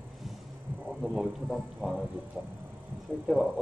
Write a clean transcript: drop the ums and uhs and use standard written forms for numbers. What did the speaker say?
너무 얼토당토 안 하겠다. 쓸 데가.